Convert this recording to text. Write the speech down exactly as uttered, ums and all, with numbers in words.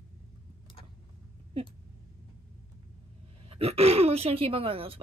We're just gonna keep on going this way.